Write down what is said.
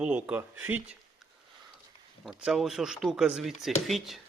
Блока фіть. Оця ось штука звідси фіть.